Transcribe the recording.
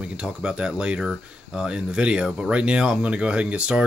We can talk about that later in the video. But right now I'm going to go ahead and get started.